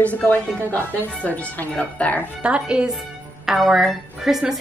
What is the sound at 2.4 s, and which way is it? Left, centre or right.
Speech, centre.